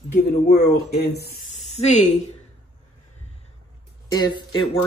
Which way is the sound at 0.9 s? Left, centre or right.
Left.